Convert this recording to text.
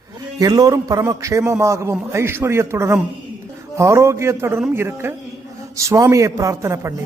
எல்லோரும் பரமக்ஷேமமாகவும் ஐஸ்வர்யத்துடனும் ஆரோக்கியத்துடனும் இருக்க சுவாமியை பிரார்த்தனை பண்ணி.